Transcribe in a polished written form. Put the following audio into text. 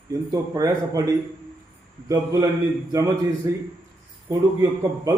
ఎంతో ప్రయాసపడి డబ్బులన్నీ జమ చేసి కొడుకు యొక్క.